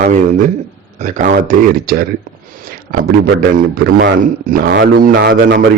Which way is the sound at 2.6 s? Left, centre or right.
Right.